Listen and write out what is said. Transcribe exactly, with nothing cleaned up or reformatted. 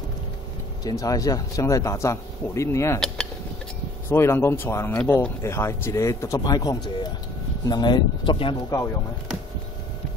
检查一下，像在打仗。哦，你娘！所以人讲娶两个某会害，一个就足歹控制啊，两个足惊无够用的。